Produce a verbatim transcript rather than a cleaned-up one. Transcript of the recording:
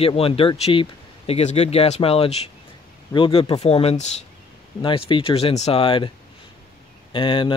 Get one dirt cheap. It gets good gas mileage, real good performance, nice features inside, and